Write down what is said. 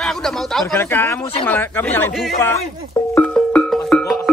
Aku udah mau tahu. Gara-gara kamu sih malah kamu nyalain dupa.